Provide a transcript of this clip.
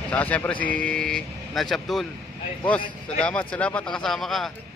Saka siyempre si Naj Abdul. Boss, salamat, salamat, nakasama ka.